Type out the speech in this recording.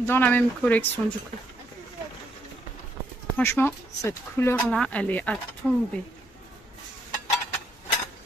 Dans la même collection du coup. Franchement, cette couleur-là, elle est à tomber.